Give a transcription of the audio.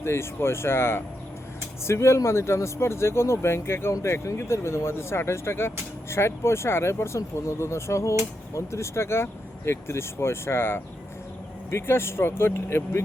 23 পয়সা। CBL money transfer যে কোনো ব্যাংক অ্যাকাউন্টে 1 রিঙ্গিতের বিনিময় দিচ্ছে 28 টাকা 60 পয়সা, 2.5% প্রণোদনা সহ 29 টাকা 31 পয়সা। বিকাশ রকেট।